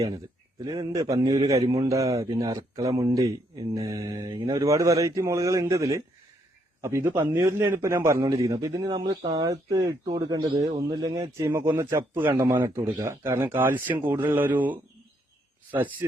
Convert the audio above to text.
ഇതിലുണ്ട് പന്നിയൂര്, കരിമുണ്ട, പിന്നെ അർക്കളമുണ്ടി, പിന്നെ ഇങ്ങനെ ഒരുപാട് വെറൈറ്റി മുളകുകൾ ഉണ്ട് ഇതില്. അപ്പൊ ഇത് പന്നിയൂരിന്റെയാണ് ഇപ്പൊ ഞാൻ പറഞ്ഞുകൊണ്ടിരിക്കുന്നത്. അപ്പൊ ഇതിന് നമ്മൾ താഴത്ത് ഇട്ട് കൊടുക്കേണ്ടത് ഒന്നില്ലെങ്കിൽ ചീമക്കൊന്ന ചപ്പ് കണ്ടമാനം ഇട്ട് കൊടുക്കുക. കാരണം കാൽസ്യം കൂടുതലുള്ള ഒരു സസ്യ.